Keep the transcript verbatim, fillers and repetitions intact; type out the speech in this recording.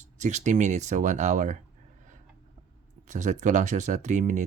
sixty minutes, so one hour. So set ko lang siya sa three minutes.